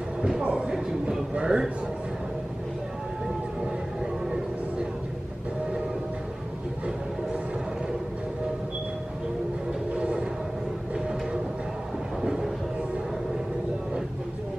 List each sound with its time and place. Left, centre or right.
0.4 s speech: right
9.9 s music: right
12.2 s vehicle: centre